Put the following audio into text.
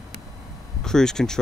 Cruise control.